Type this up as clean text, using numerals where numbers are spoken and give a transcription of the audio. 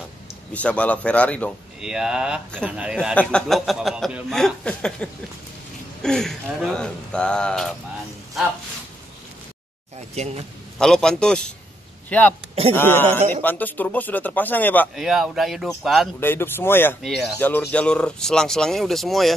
Bisa balap Ferrari dong. Iya, jangan lari-lari duduk bawa mobil mah. Aduh. Mantap. Mantap. Kaceng. Halo Pantus. Siap. Nah, ini Pantus turbo sudah terpasang ya, Pak? Iya, udah hidup kan? Udah hidup semua ya? Iya. Jalur-jalur selang-selangnya udah semua ya?